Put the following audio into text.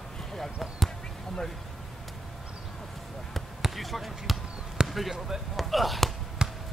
I got it. I'm ready. You short, short, short. Here you go. A little bit. Come on.